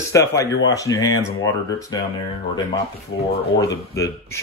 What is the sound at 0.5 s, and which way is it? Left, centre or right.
Speech, left.